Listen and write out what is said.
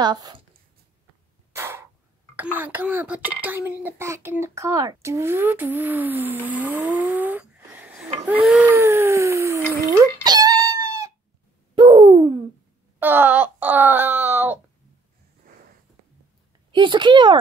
Come on, come on, put the diamond in the back in the car. Boom! Oh, oh. Here's the cure.